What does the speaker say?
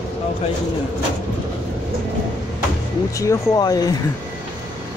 超开心的，无接话耶。